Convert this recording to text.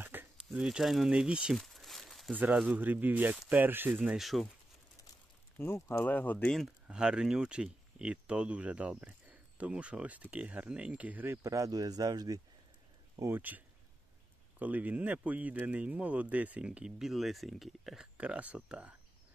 Так, звичайно, не 8 зразу грибів, як перший знайшов. Ну, але один гарнючий, і то дуже добре. Тому що ось такий гарненький гриб радує завжди очі. Коли він не поїдений, молодесенький, білесенький, ех, красота.